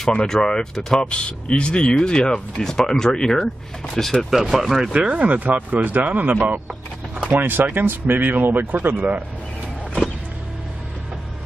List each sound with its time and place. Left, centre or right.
0.3 s speech: centre
4.9 s speech: right